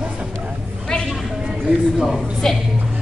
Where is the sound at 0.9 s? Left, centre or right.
Centre.